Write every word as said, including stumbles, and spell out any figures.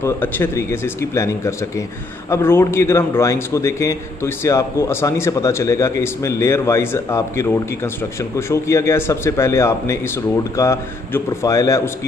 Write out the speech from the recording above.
अच्छे तरीके से इसकी प्लानिंग कर सकें। अब रोड की अगर हम ड्राइंग्स को देखें तो इससे आपको आसानी से पता चलेगा कि इसमें लेयर वाइज आपकी रोड की कंस्ट्रक्शन को शो किया गया है। सबसे पहले आपने इस रोड का जो प्रोफाइल है उसकी।